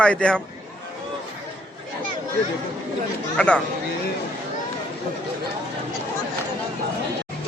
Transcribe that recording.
ഇദ്ദേഹം കണ്ടോ?